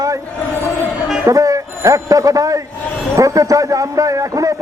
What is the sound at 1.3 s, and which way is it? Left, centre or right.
A man's voice, right.